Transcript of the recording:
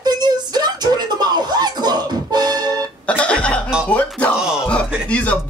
Thing is that I'm joining the Mile High Club. What the? Oh. These are.